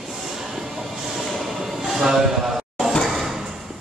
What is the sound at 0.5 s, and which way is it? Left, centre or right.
Train, centre.